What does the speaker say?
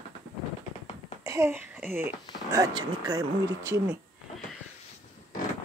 Acha nikae mwili chini.